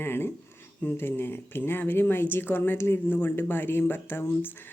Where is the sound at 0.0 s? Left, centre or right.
Left.